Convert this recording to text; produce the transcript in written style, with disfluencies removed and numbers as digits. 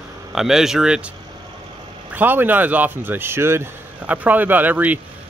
I measure it probably not as often as I should. I probably about every